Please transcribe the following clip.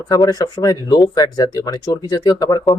খাবারে সবসময় low fat জাতীয় মানে চর্বি জাতীয় খাবার কম।